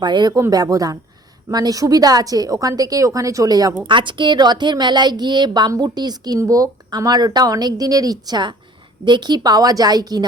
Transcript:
এরকম ব্যবধান, মানে সুবিধা আছে, ওখান থেকেই ওখানে চলে যাব। আজকে রথের মেলায় গিয়ে বাম্বু টিস কিনবো, আমার ওটা অনেক দিনের ইচ্ছা, দেখি পাওয়া যায় কি না।